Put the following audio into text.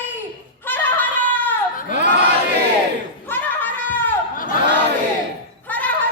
Har Har Har Har Har.